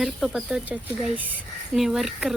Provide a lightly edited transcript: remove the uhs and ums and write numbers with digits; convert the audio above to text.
நெருப்பை பற்ற வச்சாச்சு கைஸ். நீ ஒர்க்கர்.